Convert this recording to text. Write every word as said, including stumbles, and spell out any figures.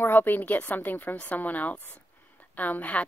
We're hoping to get something from someone else. Um, happy.